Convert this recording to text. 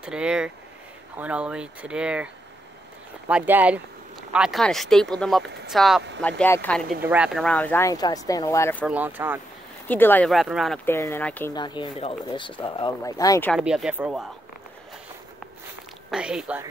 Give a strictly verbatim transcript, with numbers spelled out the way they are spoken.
To there. I went all the way to there. My dad, I kind of stapled them up at the top. My dad kind of did the wrapping around because I ain't trying to stay on the ladder for a long time. He did like the wrapping around up there, and then I came down here and did all of this and stuff. I was like, I ain't trying to be up there for a while. I hate ladders.